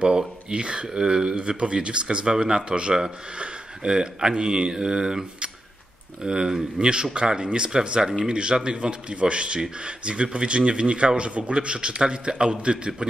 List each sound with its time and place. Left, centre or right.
0.5 s speech: right
6.2 s speech: right